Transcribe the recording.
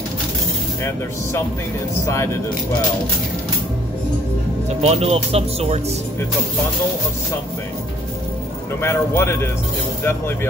And there's something inside it as well. It's a bundle of some sorts. It's a bundle of something. No matter what it is, it will definitely be